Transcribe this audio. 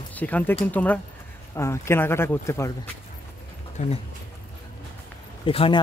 সেখান থেকে কিন্তু তোমরা কেনাকাটা করতে পারবে। এখানে।